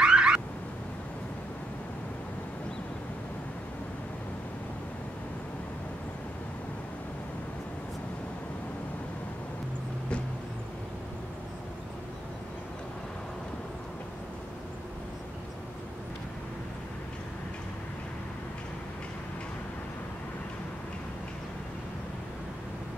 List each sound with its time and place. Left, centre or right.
0.0 s car alarm: centre